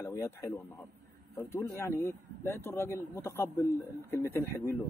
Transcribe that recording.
حلويات حلوة النهارده. فبتقول يعني إيه، لقيت الراجل متقبل الكلمتين الحلوين اللي.